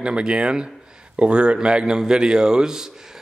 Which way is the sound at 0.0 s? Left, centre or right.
Centre.